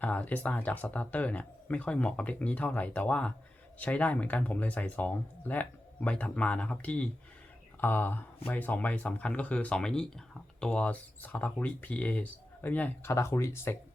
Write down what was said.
SR จาก starter เนี่ยไม่ค่อยเหมาะกับ deck นี้เท่าไหร่ แต่ว่าใช้ได้เหมือนกันผมเลยใส่ 2 และใบถัดมานะครับที่ ใบ 2 ใบสำคัญก็คือ 2 ใบนี้ตัวคาตาคุริ PA เอ้ยไม่ใช่คาตาคุริเซก